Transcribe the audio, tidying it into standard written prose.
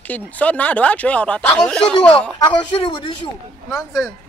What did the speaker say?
So now do I throw your I go shoot you. I go shoot you with this shoe. Nonsense.